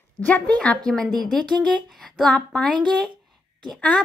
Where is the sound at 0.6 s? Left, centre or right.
Centre.